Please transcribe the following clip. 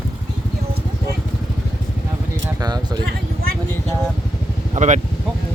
ครับสวัสดีครับ ครับ สวัสดีครับ สวัสดีครับ เอาไป พวก